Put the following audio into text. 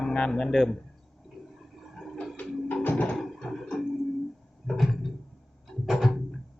ำงานเหมือนเดิม